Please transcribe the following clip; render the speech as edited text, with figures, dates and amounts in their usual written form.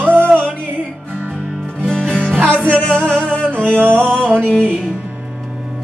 うに、焦らぬように。